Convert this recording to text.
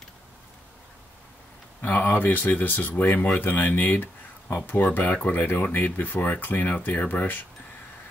Now obviously this is way more than I need. I'll pour back what I don't need before I clean out the airbrush.